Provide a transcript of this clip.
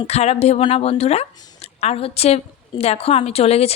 খারাপ ভেবো না বন্ধুরা। আর হচ্ছে দেখো আমি চলে গেছি।